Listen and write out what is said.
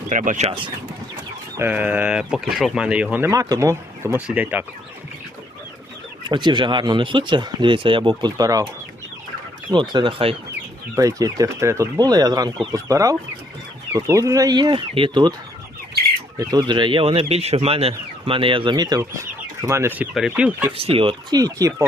Треба час. Поки що в мене його нема, тому сидять так. Оці вже гарно несуться. Дивіться, я був позбирав. Ну, це нехай биті тих три тут були, я зранку позбирав. То тут вже є, і тут. І тут вже є. Вони більше в мене я замітив, що в мене всі перепілки, всі от ті.